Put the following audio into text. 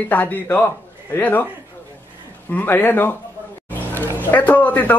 Tita dito. Ayan oh. Ayan oh. Eto, Tito.